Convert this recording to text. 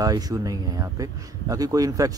Issue नहीं है यहाँ पे। बाकी कोई इन्फेक्शन।